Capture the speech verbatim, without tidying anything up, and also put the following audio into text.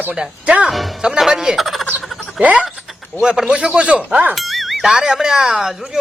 કોંડા. ક્યાં? સમના બાજીએ. હે? ઓય, પણ હું શું કહું છું? હા. તારે હમણાં આ જોજો.